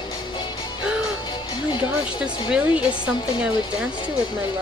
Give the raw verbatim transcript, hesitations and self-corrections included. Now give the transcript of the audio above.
Oh my gosh, this really is something I would dance to with my love.